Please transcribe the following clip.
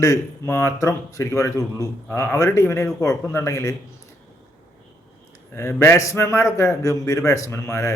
മാത്രം ശരിക്കും പറഞ്ഞാൽ ഉള്ളൂ. അവരുടെ ടീമിന് ഒരു കുഴപ്പമെന്നുണ്ടെങ്കിൽ ബാറ്റ്സ്മാൻമാരൊക്കെ ഗംഭീര ബാറ്റ്സ്മാൻമാരായിരുന്നു.